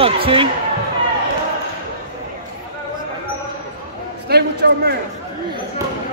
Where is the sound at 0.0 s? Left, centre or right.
Centre.